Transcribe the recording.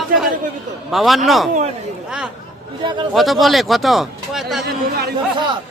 52। কত বলে? কত?